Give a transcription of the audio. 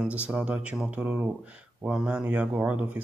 Sırada kim oturur? Və mən yəq'udu.